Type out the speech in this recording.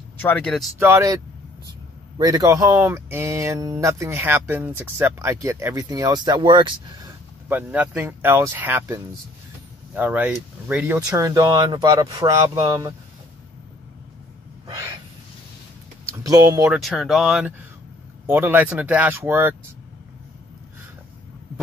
Try to get it started, ready to go home, and nothing happens except I get everything else that works, but nothing else happens. All right, radio turned on without a problem. Blower motor turned on. All the lights on the dash worked.